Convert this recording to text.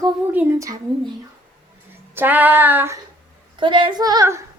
거북이는 잘 있네요. 자, 그래서.